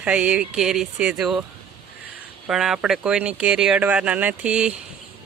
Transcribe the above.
થાય એવી કેરી છે જો, પણ આપણે કોઈની કેરી અડવાના નથી.